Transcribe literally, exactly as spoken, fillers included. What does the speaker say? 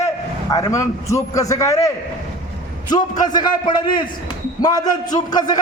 अरे मग चूप कसं काय रे? चूप कसं काय फडणवीस? माझं चूप कसं काय?